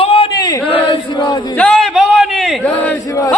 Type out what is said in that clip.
Bhavani! Jai Shivaji! Jai Bhavani! Jai Shivaji!